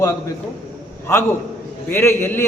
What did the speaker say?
ಆಗಬೇಕು ಹಾಗೂ ಬೇರೆ ಎಲ್ಲಿ.